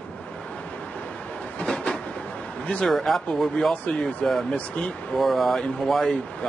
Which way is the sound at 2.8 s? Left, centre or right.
Centre.